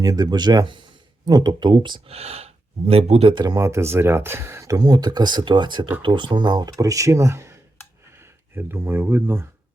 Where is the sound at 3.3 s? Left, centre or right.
Right.